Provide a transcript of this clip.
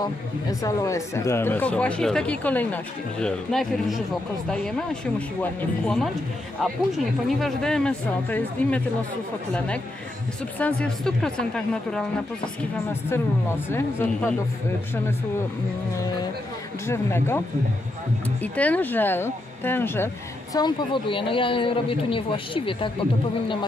Z aloesem. DMSO, tylko właśnie w takiej kolejności. Żel. Najpierw żywokost dajemy, on się musi ładnie wchłonąć, a później, ponieważ DMSO to jest dimetylosulfotlenek, substancja w 100% naturalna pozyskiwana z celulozy, z odpadów przemysłu drzewnego. I ten żel, co on powoduje? No ja robię tu niewłaściwie, tak, bo to powinno